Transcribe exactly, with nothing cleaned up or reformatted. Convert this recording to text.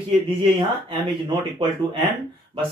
दीजिए यहाँ m is not equal to n। बस।